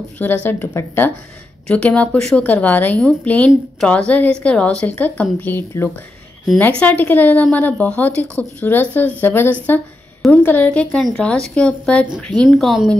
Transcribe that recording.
खूबसूरत सा दुपट्टा जो कि मैं आपको शो करवा रही हूँ। प्लेन ट्राउज़र है इसका, रॉ सिल्क का complete look. Next article है हमारा बहुत ही खूबसूरत सा ज़बरदस्त सा मरून कलर के कंट्रास्ट के ऊपर ग्रीन कॉम्बिनेशन।